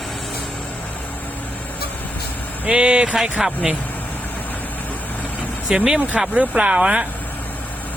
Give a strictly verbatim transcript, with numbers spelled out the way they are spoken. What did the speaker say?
เอ๊ะใครขับนี่ เสียมิมขับหรือเปล่าฮะ